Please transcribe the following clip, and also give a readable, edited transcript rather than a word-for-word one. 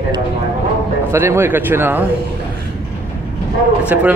A tady je moje kačena. Teď se půjdeme.